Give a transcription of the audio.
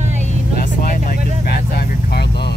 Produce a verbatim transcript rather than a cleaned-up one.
That's why like it's bad to have your car low.